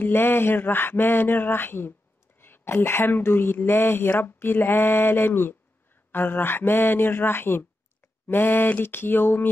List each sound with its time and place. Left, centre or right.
0.0 s speech: left